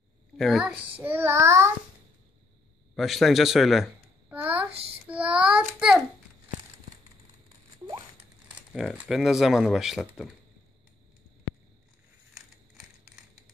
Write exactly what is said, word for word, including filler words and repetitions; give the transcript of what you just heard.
Evet. Başlat. Başlayınca söyle. Başladım. Evet, ben de zamanı başlattım.